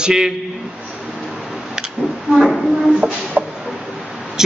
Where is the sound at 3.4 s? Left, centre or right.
Right.